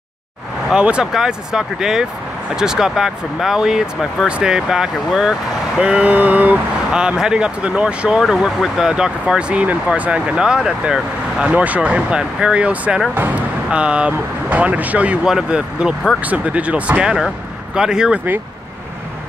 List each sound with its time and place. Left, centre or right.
0.7 s speech: centre
6.9 s speech: centre
8.2 s speech: centre
11.5 s speech: right
13.1 s speech: right
13.7 s speech: centre
15.2 s speech: centre
16.2 s speech: right